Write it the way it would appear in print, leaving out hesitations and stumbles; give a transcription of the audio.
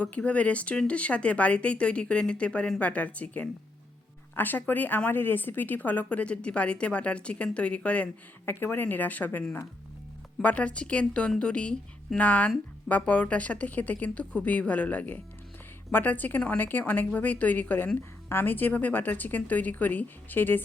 কীভাবে রেস্টুরেন্টের সাথে বাড়িতেই তৈরি করে নিতে পারেন বাটার চিকেন। আশা করি আমার এই রেসিপিটি ফলো করে যদি বাড়িতে বাটার চিকেন তৈরি করেন, একেবারে নিরাশ হবেন না। বাটার চিকেন তন্দুরি, নান বা পরোটার সাথে খেতে কিন্তু খুবই ভালো লাগে। বাটার চিকেন অনেকে অনেকভাবেই তৈরি করেন। আমি যেভাবে বাটার চিকেন তৈরি করি সেই।